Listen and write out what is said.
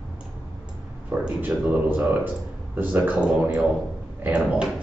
For each of the little zooids. This is a colonial animal.